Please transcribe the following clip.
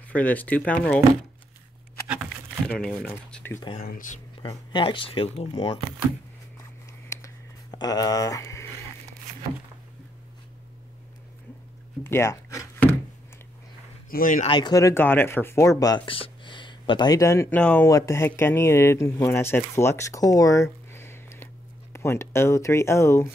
For this 2-pound roll. I don't even know if it's 2 pounds. Probably. Yeah, I actually feel a little more. Yeah. When I could have got it for $4, but I didn't know what the heck I needed when I said flux core 0.030.